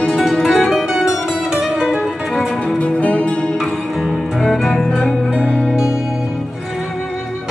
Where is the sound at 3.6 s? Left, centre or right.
Centre.